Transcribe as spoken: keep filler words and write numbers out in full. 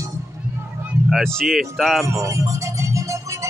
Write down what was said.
Así estamos.